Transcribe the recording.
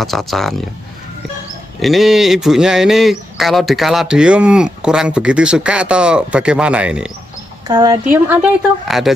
Cacahan ya. Ini ibunya ini kalau di Caladium kurang begitu suka atau bagaimana ini? Caladium ada itu. Ada